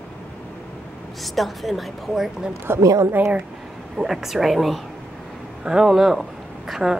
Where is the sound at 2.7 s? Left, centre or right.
Right.